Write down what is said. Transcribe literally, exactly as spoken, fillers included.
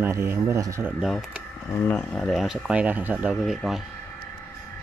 Này thì không biết là sản xuất ở đâu, để em sẽ quay ra sản xuất ở đâu quý vị coi.